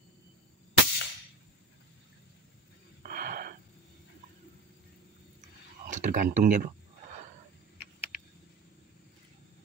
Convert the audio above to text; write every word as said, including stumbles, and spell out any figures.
Itu tergantung dia bro.